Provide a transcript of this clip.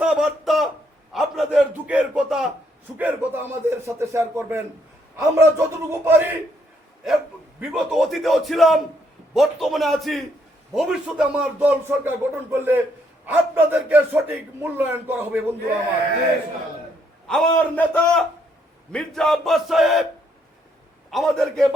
বার্তা, আপনাদের দুঃখের কথা, সুখের কথা আমাদের সাথে শেয়ার করবেন। আমরা যতটুকু পারি, বিগত অতীতেও ছিলাম, বর্তমানে আছি, ভবিষ্যতে আমার দল সরকার গঠন করলে আপনাদেরকে সঠিক মূল্যায়ন করা হবে। বন্ধুরা আমার, আমার নেতা মির্জা আব্বাস সাহেব আমাদেরকে।